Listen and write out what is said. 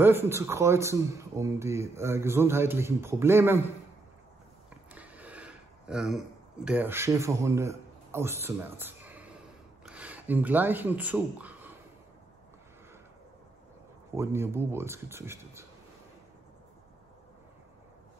Wölfen zu kreuzen, um die gesundheitlichen Probleme der Schäferhunde auszumerzen. Im gleichen Zug wurden hier Boerboels gezüchtet.